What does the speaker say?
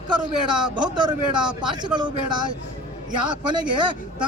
ಸಿಖ್ಖರು ಬೇಡ, ಬೌದ್ಧರು ಬೇಡ, ಪಾರ್ಸಿಗಳು ಬೇಡ, ಕೊನೆಗೆ.